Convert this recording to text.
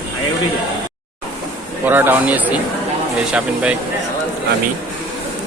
পরোটাও নিয়েছি, এই শাবিন ভাই, আমি।